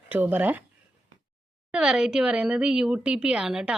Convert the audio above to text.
ട്യൂബറ്. Variety പറയുന്നത് UTP ആണ് കേട്ടോ.